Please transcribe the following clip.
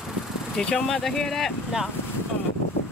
Did your mother hear that? No.